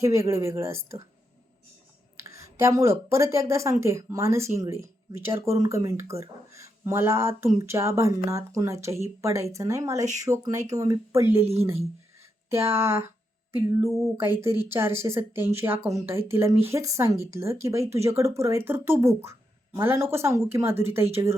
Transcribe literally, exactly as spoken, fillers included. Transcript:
हे वेगळं वेगळं असतं. त्यामुळं परत एकदा सांगते, मानस इंगळे, विचार करून कमेंट कर. मला तुमच्या भांडणात कुणाच्याही पडायचं नाही, मला शोक नाही किंवा मी पडलेलीही नाही. त्या पिल्लू काहीतरी चारशे सत्याऐंशी अकाउंट आहे, तिला मी हेच सांगितलं की बाई तुझ्याकडं पुरावे तर तू भूक, मला नको सांगू की माधुरी ताईच्या विरोधात.